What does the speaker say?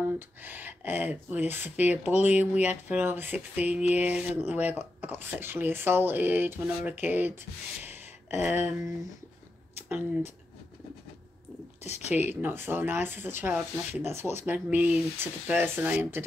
With the severe bullying we had for over 16 years, and the way I got sexually assaulted when I was a kid, and just treated not so nice as a child. And I think that's what's made me into the person I am today.